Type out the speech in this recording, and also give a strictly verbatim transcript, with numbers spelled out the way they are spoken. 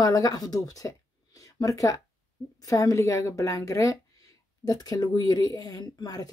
Waa laga afduubte. Marka familigaaga plan garee. Dadka lagu yiri maaragta.